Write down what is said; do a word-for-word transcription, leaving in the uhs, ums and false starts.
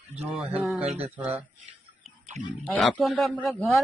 जो हेल्प कर दे थोड़ा। तो आप घर।